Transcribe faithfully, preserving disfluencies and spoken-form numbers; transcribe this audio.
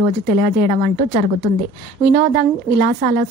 రోజు తెలియజేయడం అంటూ జరుగుతుంది. వినోదం విలాసాల.